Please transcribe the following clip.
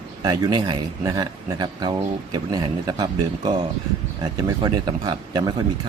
อยู่ในไหนะฮะนะครับเขาเก็บไว้ในไหในสภาพเดิมก็อาจจะไม่ค่อยได้สัมผัส จะไม่ค่อยมี